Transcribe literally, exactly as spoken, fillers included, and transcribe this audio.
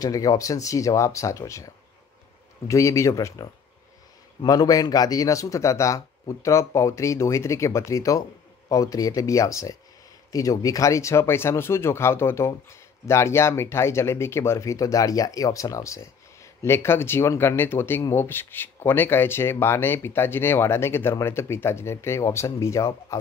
એટલે કે option C જવાબ સાચો છે. જોઈએ બીજો પ્રશ્ન. મનુબહેન ગાંધીજીના શું થતા હતા? પુત્ર, પૌત્રી, દોહિત્રી કે ભત્રી? તો પૌત્રી, એટલે બી આવશે. ત્રીજો, ભિખારી છ પૈસાનું શું જોખાવતો હતો? દાળિયા, મીઠાઈ, જલેબી કે બરફી? તો દાળિયા, એ ઓપ્શન આવશે. લેખક જીવનઘરને તોતિંગ મોભ કોને કહે છે? બાને, પિતાજીને, વાડાને કે ધર્મને? તો પિતાજીને, એટલે ઓપ્શન બી જવાબ.